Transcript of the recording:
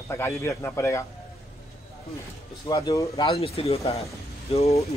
तगारी भी रखना पड़ेगा। उसके बाद जो राजमिस्त्री होता है, जो।